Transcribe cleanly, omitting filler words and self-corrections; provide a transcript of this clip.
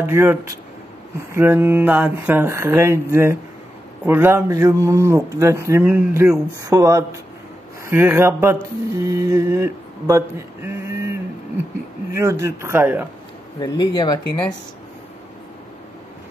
הרדיו שנעשה אחרי זה, כולם יהיו מוקדשים לרפואת שירה בת יהודית חיה. ולידיה בת אינס.